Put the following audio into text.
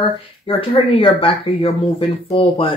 You're turning your back and you're moving forward.